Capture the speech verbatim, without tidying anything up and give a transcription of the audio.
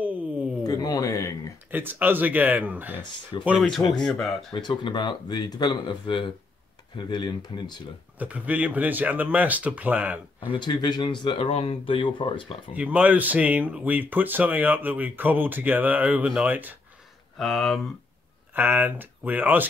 Good morning. It's us again. Yes. What are we talking about? We're talking about the development of the Pavilion Peninsula. The Pavilion Peninsula and the master plan. And the two visions that are on the Your Priorities platform. You might have seen we've put something up that we've cobbled together overnight, um, and we're asking.